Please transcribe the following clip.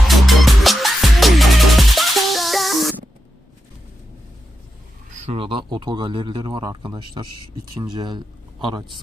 Şurada otogalerileri var arkadaşlar. İkinci el araç.